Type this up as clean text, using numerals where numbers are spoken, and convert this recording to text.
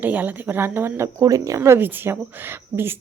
আলাদা। এবার রান্নাবান্না করে নিয়ে আমরা বিচে যাবো।